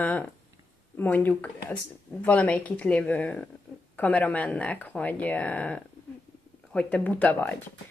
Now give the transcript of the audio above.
mondjuk az valamelyik itt lévő kameramennek, hogy te buta vagy.